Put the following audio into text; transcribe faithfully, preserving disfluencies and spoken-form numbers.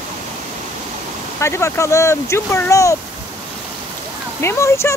Hadi bakalım. Cumburlop. Memo hiç.